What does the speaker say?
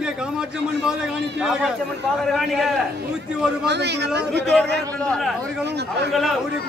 காமாட்சியம்மன் பாத காணிக்கையாக 101 ரூபாய் தந்துள்ளார். அவர்களும் அவர்களும்.